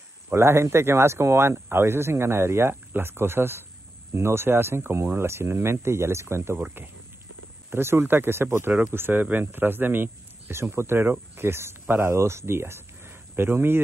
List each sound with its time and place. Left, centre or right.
0.3 s speech: right
10.6 s speech: right